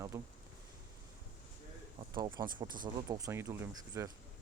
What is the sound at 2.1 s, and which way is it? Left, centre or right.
Speech, centre.